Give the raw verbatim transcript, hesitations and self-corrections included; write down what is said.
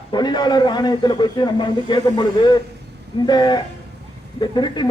தொழிலாளர் ஆணையத்தில் போயிட்டு நம்ம வந்து கேட்கும் பொழுது இந்த இந்த திருட்டு.